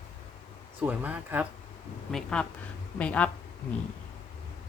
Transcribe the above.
สวยมากครับ makeup นี่